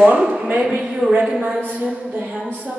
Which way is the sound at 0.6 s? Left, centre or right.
Centre.